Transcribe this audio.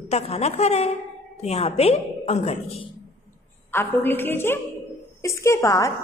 कुत्ता खाना खा रहा है, तो यहाँ पे अंगा लिखिए। आप लोग लिख लीजिए। इसके बाद।